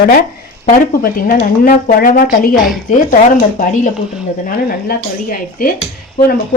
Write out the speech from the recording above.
பருப்பு பார்த்திங்கன்னா நல்லா குழவா தளிகை ஆயிடுச்சு. துவரம் பருப்பு அடியில் போட்டிருந்ததுனால நல்லா தளிகை ஆயிடுச்சு. இப்போ நம்ம.